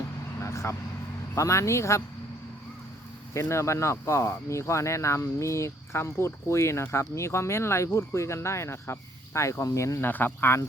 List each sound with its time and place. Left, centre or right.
0.3 s vehicle: left
1.4 s speech: left
3.3 s speech: left
10.0 s speech: left